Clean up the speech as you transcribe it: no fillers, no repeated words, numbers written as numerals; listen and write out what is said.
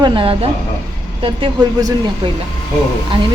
ना दादा? हा. तर ते होल बुजून घ्या पहिला. हो. आणि.